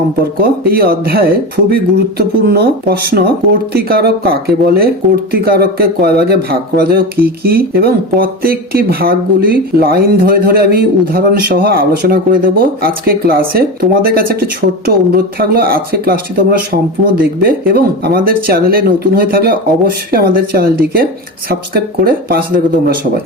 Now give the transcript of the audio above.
সম্পর্ক। এই অধ্যায়ে খুবই গুরুত্বপূর্ণ প্রশ্ন, কর্তৃকারক কাকে বলে, কর্তৃকারককে কয় ভাগে ভাগ করা যায়, কি কি, এবং প্রত্যেকটি ভাগগুলি লাইন ধরে ধরে আমি উদাহরণ সহ আলোচনা করে দেব আজকে ক্লাসে। তোমাদের কাছে একটা ছোট্ট অনুরোধ থাকলো, আজকে ক্লাসটি তোমরা সম্পূর্ণ দেখবে এবং আমাদের চ্যানেলে নতুন হয়ে থাকলে অবশ্যই আমাদের চ্যানেলটিকে সাবস্ক্রাইব করে পাশে থাকবে তোমরা সবাই।